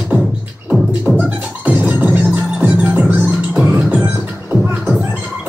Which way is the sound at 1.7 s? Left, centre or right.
Right.